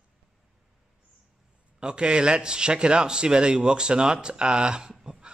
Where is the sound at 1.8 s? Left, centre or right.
Centre.